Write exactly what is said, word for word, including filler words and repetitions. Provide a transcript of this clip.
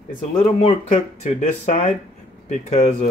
It's a little more cooked to this side because